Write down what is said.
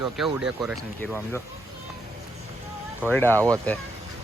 જો કેવું ડેકોરેશન કર્યું આમ જો, ધોયડા આવો તે.